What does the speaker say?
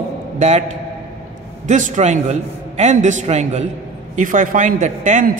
That this triangle and this triangle, if I find the tan